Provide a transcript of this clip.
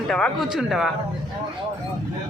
ఉంటావా, కూర్చుంటావా?